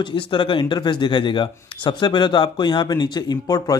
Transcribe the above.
कुछ इस तरह का इंटरफेस दिखाई देगा। सबसे पहले तो आपको यहाँ पे नीचे इंपोर्ट।